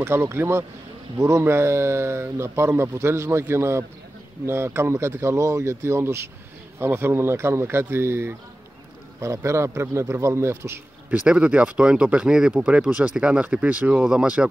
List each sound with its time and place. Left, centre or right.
0.0 s speech: right
11.1 s speech: centre